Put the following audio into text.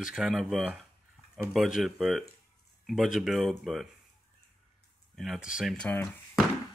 It's kind of a budget build, but you know, at the same time.